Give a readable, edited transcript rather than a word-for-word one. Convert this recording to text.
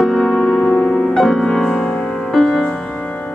(no speech)